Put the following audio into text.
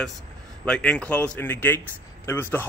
Like enclosed in the gates. It was the